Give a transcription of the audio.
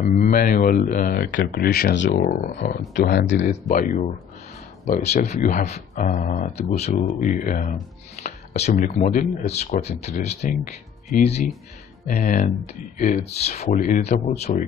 Manual calculations or to handle it by yourself, you have to go through a Simulink model. It's quite interesting, easy, and it's fully editable, so you